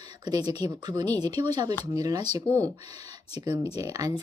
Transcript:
근데 이제 그분이 이제 피부샵을 정리를 하시고 지금 이제.